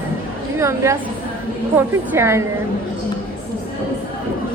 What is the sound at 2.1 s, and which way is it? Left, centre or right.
Speech, centre.